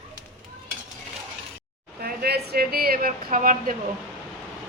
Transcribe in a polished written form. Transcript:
Fried rice ready, এবার খাবার দেব।